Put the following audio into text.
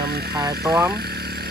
ថែទាំ។